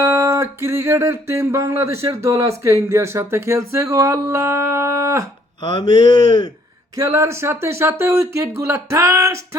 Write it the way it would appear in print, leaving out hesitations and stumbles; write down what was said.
ক্রিকেটের টিম বাংলাদেশের দল আজকে ইন্ডিয়ার সাথে খেলছে গো আল্লাহ। আমিন। খেলার সাথে সাথে উইকেট গুলা ঠাস।